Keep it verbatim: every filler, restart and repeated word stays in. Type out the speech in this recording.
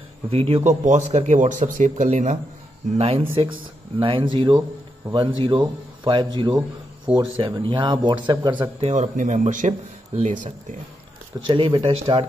Video को pause करके WhatsApp save कर लेना, nine six nine zero one zero five zero four seven. यहाँ आप व्हाट्सएप कर सकते हैं और अपनी मेंबरशिप ले सकते हैं। तो चलिए बेटा स्टार्ट।